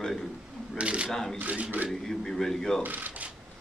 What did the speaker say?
Regular time. He said he's ready, he'll be ready to go.